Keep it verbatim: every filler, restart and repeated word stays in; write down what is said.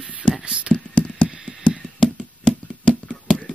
Fast.